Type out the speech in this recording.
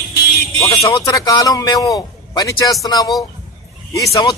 ఒక సంవత్సర కాలం మేము పని చేస్తున్నాము. ఈ సంవత్సరం.